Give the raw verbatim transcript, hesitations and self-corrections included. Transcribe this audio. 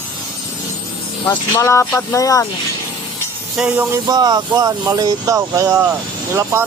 Mas malapad na yan. Kasi yung iba, kuan, maliit daw. Kaya nilapad.